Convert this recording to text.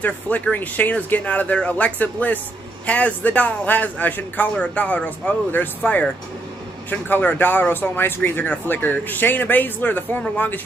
Are flickering. Shayna's getting out of there. Alexa Bliss has the doll. I shouldn't call her a doll or else. Oh, there's fire. I shouldn't call her a doll or else all my screens are going to flicker. Shayna Baszler, the former longest